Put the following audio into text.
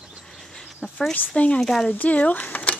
The first thing I gotta do